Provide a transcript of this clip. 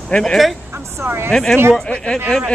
Okay? I'm sorry. And